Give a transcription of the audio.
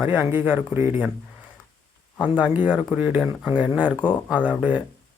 மாதிரி அங்கீகார குறியீடு எண், அந்த அங்கீகார குறியீடு எண் அங்கே என்ன இருக்கோ அதை அப்படியே.